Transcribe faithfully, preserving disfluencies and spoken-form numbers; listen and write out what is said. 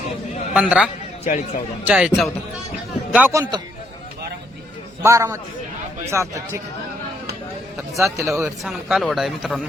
पंधरा. चाळीस चौदा. चाळीस चौदा. गाव कोणतं? बारामती. चालतं, ठीक आहे. तर जातीला वगैरे चांगलं कालवड आहे मित्रांनो.